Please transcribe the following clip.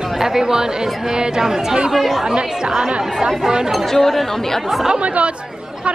Everyone is here down the table. I'm next to Anna and Saffron and Jordan on the other side. Oh my god! How